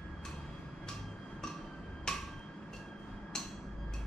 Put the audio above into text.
(no speech)